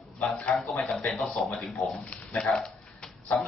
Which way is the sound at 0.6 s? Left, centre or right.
Centre.